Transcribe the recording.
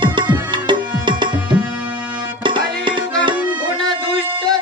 కలియుగం గుణ దుష్ట.